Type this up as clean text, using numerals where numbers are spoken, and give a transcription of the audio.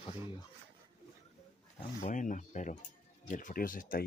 Frío. Están buenas, pero el frío se está.